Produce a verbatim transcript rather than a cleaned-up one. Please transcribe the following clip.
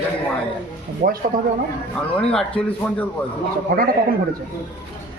মারা যায়। বয়স কত হবে ওনার? আনুমানিক আটচল্লিশ পঞ্চাশ বয়স। আচ্ছা, ঘটনাটা কখন ঘটেছে?